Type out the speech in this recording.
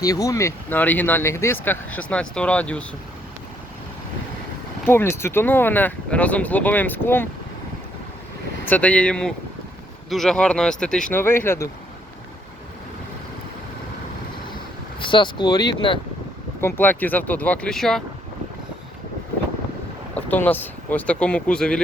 Гумі на оригінальних дисках 16 радіусу. Повністю тоноване разом з лобовим склом. Це дає йому дуже гарного естетичного вигляду. Все скло рідне. В комплекті з авто два ключа. Авто у нас ось в такому кузові.